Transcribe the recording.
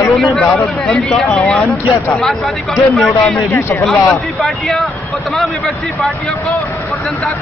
ने भारत बंद का आह्वान किया था, जो नोएडा में भी सफल रहा। पार्टियां और तमाम विपक्षी पार्टियों को और जनता।